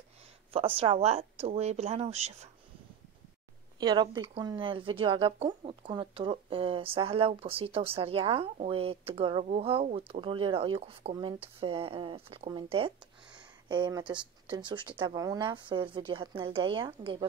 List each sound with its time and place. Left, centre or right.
0.5 s speech: right
3.8 s speech: centre